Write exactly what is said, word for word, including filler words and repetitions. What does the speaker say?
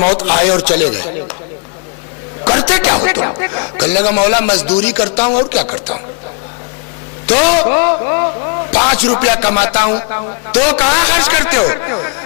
मौत आए और चले गए। करते क्या हो तुम? कहने लगा मौला मजदूरी करता हूं और क्या करता हूं, तो पांच रुपया कमाता हूं। तो कहां खर्च करते हो?